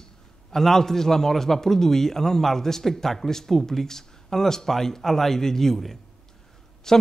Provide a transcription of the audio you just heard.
En altres, la mort es va produir en el marc d'espectacles públics en l'espai a l'aire lliure.